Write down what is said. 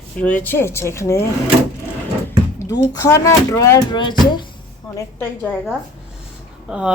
রয়েছে। আচ্ছা, এখানে দুখানা ড্রয়ার রয়েছে, অনেকটাই জায়গা।